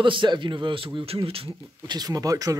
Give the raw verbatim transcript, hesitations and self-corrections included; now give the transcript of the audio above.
Another set of universal wheel trims, which, which is from a bike trailer.